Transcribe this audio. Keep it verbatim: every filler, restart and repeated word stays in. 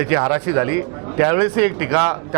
त्याची हराशी झाली, त्यावेळेस एक टीका त्या.